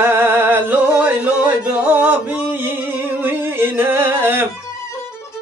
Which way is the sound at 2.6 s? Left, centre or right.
Right.